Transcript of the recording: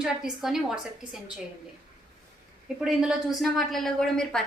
Shot తీసుకొని వాట్సాప్కి send చేయండి. ఇప్పుడు ఇందులో చూసిన వాటిలలో కూడా మీరు.